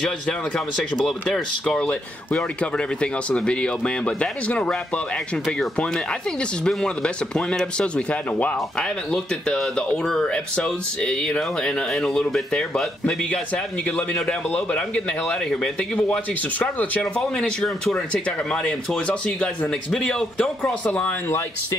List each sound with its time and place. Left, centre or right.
0.0 s speech: centre
6.7 s speech: centre
16.5 s speech: left